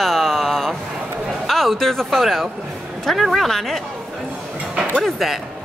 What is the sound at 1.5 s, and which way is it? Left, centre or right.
A woman's voice, centre.